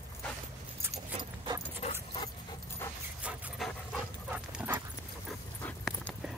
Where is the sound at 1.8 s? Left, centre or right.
Left.